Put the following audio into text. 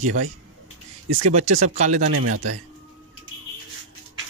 ये भाई इसके बच्चे सब काले दाने में आता है।